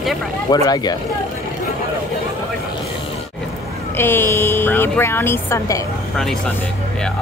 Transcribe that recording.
Different. What did I get? A brownie sundae. Brownie sundae, yeah.